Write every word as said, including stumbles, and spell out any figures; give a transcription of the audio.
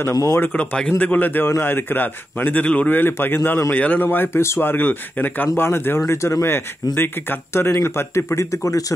நம்மோடு கூட பகிர்ந்து கொள்ள தேவனாக இருக்கிறார். மனிதர்கள் ஒருவேளை பகிர்ந்தாலும் நம்ம ஏளனமாய் பேசுவார்கள். எனக்கு அன்பான தேவனுடைய ஜனமே, இன்றைக்கு கர்த்தரை நீங்கள் பற்றி பிடித்துக் கொண்டு.